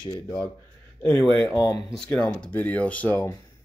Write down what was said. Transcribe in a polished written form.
Appreciate it, dog. Anyway, let's get on with the video. So,